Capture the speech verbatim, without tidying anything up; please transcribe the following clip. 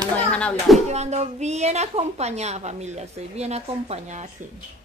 No dejan hablar. Yo ando bien acompañada, familia, estoy bien acompañada aquí.